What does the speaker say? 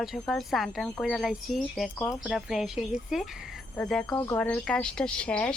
সকাল স্নান টান কইরা লাইছি, দেখো পুরা ফ্রেশ হয়ে গেছি। তো দেখো ঘরের কাজটা শেষ।